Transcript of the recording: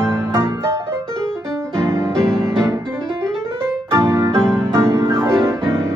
(no speech)